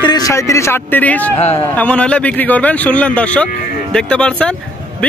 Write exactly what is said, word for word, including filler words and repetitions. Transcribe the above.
তিরিশ, সাঁত্রিশ, আটত্রিশ এমন হলে বিক্রি করবেন। শুনলেন দর্শক, দেখতে পারছেন।